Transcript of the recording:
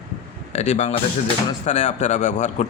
এটি বাংলাদেশের যে কোনো স্থানে আপনারা ব্যবহার করতে।